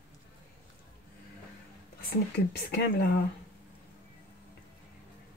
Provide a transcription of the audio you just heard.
خصني تلبس كاملة.